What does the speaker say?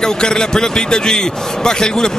A buscar la pelotita allí, baja algunos.